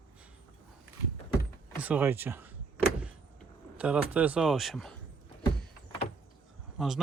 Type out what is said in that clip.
I słuchajcie, teraz to jest 8. Można?